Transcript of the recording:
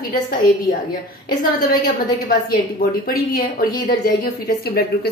Foetus का AB आ गया। इसका मतलब है कि अब मदर के पास ये एंटीबॉडी पड़ी हुई है और ये इधर जाएगी और फीटस के ब्लड ग्रुप के।